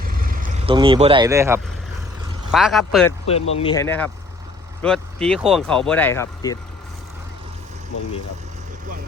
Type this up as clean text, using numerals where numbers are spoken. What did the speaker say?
ตรงนี้บ่ได้เลยครับ ป้าครับเปิดมองนี้ให้นะครับ รถตีโค้งเขาบ่ได้ครับติด มองนี้ครับ